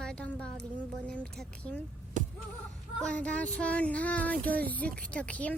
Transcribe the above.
Bağlayayım, bonemi takayım. Boneden sonra gözlük takayım.